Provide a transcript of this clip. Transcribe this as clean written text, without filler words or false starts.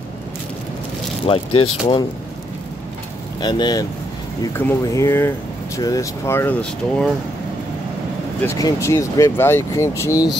Like this one. And then you come over here to this part of the store. This cream cheese, Great Value cream cheese.